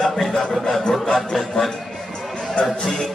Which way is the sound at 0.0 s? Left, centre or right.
Centre.